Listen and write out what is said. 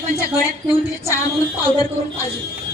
गळ्यात नेऊन तिचे चहा म्हणून पावडर करून पाजू.